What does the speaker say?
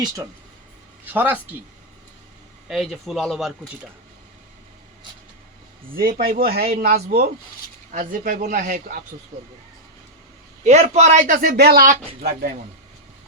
Stone সরাস কি, এই যে ফুল অল ওভার কুচিটা, যে পাইবো হ্যাঁ নাচবো, আর যে পাইবো না হ্যাঁ আফসোস করবো। এরপর আইতাছে black. Black diamond.